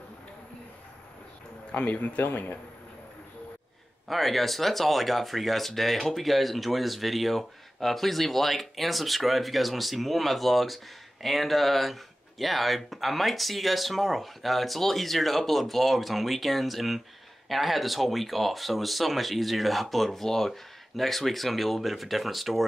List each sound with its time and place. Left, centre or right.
1.9 s speech: left
4.1 s speech: centre